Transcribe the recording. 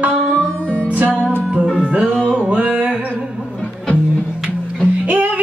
On top of the world. If